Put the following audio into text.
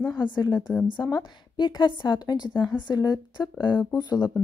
Hazırladığım zaman birkaç saat önceden hazırlatıp buzdolabında.